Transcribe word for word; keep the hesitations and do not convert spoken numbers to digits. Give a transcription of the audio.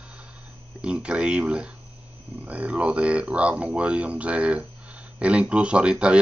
Increíble eh, lo de Robin Williams. Eh, él incluso ahorita.